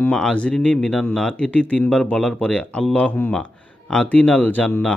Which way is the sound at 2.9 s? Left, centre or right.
Left.